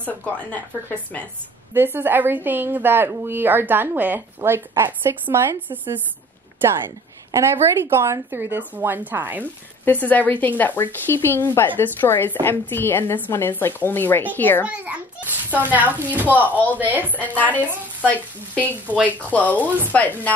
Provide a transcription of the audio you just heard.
I've gotten that for Christmas. This is everything that we are done with. Like at 6 months, this is done. And I've already gone through this one time. This is everything that we're keeping, but this drawer is empty and this one is like only right here. This one is empty? So now can you pull out all this? And that is like big boy clothes, but now.